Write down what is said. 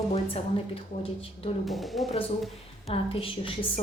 Подобаються, вони підходять до любого образу. 1600.